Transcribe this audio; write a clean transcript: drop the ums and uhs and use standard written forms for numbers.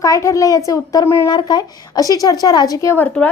काय ठरले याचे उत्तर मिळणार काय, अशी चर्चा राजकीय वर्तुळात.